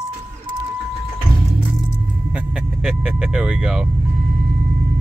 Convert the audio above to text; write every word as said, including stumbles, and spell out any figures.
Here we go.